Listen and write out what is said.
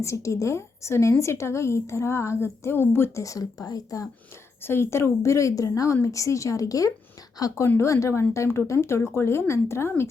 ನೆನೆಸಿಟ್ಟಿದ್ದೆ. So ನೆನೆಸಿಟ್ಟಾಗ ಈ ಥರ ಆಗುತ್ತೆ, ಉಬ್ಬುತ್ತೆ ಸ್ವಲ್ಪ, ಆಯಿತಾ. ಸೊ ಈ ಥರ ಉಬ್ಬಿರೋ ಇದ್ರನ್ನು ಒಂದು ಮಿಕ್ಸಿ ಜಾರಿಗೆ ಹಾಕ್ಕೊಂಡು, ಅಂದರೆ 1 ಟೈಮ್ 2 ಟೈಮ್ ತೊಳ್ಕೊಳ್ಳಿ. ನಂತರ.